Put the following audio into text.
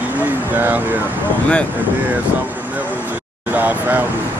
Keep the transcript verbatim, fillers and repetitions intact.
Ds down here. On that. And then some of the members that our founders.